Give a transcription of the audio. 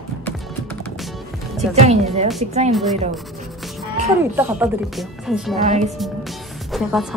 직장인이세요? 직장인 브이로그. 서류 이따 갖다 드릴게요. 잠시만요. 아, 알겠습니다. 제가.